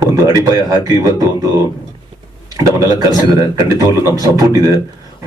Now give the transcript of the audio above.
ಒಂದು ಅಡಿಪಾಯ ಹಾಕಿ ಇವತ್ತು ಒಂದು ನಮ್ಮನ್ನೆಲ್ಲ ಕರೆಸಿದ್ದಾರೆ. ಖಂಡಿತವಾಗ್ಲೂ ನಮ್ಮ ಸಪೋರ್ಟ್ ಇದೆ.